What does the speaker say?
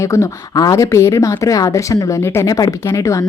ആകെ പേര് മാത്രമേ ആദർശം എന്നുള്ളൂ, എന്നിട്ട് എന്നെ പഠിപ്പിക്കാനായിട്ട് വന്ന.